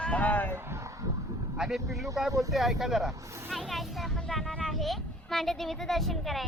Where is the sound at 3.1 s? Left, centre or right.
Right.